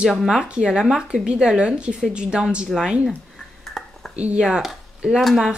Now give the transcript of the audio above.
Plusieurs marques. Il y a la marque Bidalon qui fait du Dandelion. Il y a la marque